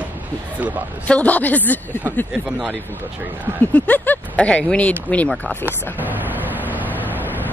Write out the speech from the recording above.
Philippopis. Philippopis. If I'm not even butchering that. Okay, we need more coffee, so.